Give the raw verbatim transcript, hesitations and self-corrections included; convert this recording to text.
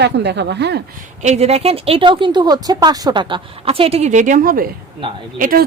এখন দেখাবো। হ্যাঁ, এই যে দেখেন, এটাও কিন্তু হচ্ছে পাঁচশো টাকা। আচ্ছা, এটা কি রেডিয়াম হবে? না, এটা।